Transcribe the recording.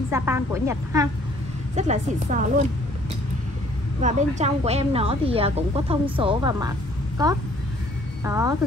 Japan của Nhật ha. Rất là xịn sò luôn. Và bên trong của em nó thì cũng có thông số và mã code. Đó.